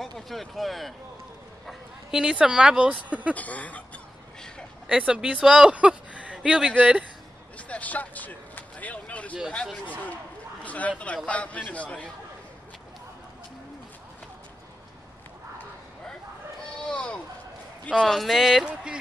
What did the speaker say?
He needs some Ribos and some B12. He'll be good. It's that shot shit. I don't notice what happened to him. After like 5 minutes. Like. Oh, man.